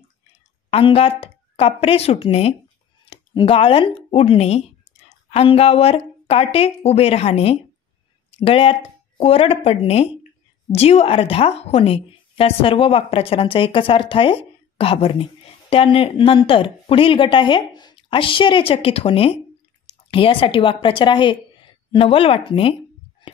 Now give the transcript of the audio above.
अंगात कापरे सुटणे, गाळण उडणे, अंगावर काटे उभे राहणे, गळ्यात कोरड पडणे, जीव अर्धा होणे. या सर्व वाक्प्रचारांचा एकच अर्थ आहे, घाबरणे. त्यानंतर पुढील गट आहे आश्चर्यचकित होणे. यासाठी वाक्प्रचार आहे नवल वाटणे.